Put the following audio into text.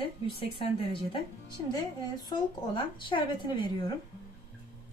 180 derecede. Şimdi soğuk olan şerbetini veriyorum.